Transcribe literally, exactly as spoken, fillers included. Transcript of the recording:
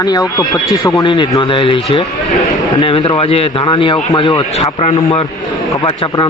આની આવક તો પચીસો ગુણીની જ નોંધાયેલી છે. અને મિત્રો, આજે ધાણાની આવકમાં જો છાપરા નંબર, કપાસ છાપરા.